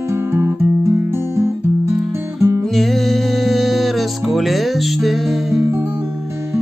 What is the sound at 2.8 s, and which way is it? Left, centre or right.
Music, centre.